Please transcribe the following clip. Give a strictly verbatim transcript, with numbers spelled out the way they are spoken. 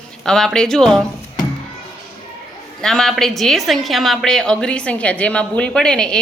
હવે આપણે જુઓ, આમાં આપણે જે સંખ્યામાં આપણે અઘરી સંખ્યા જેમાં ભૂલ પડે ને એ.